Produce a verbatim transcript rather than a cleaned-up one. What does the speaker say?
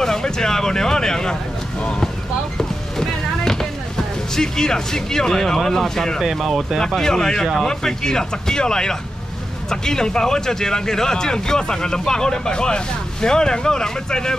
人欲食无？猫仔凉啊！哦。四支啦，四支要来啦。今天有卖辣干贝吗？我等下帮你问一下。六支要来啦，共款八支啦，十支要来啦。十支两百块，招一个人客落啊，这两支我送啊，两百块，两百块啊。猫仔凉，阁有人欲煎的。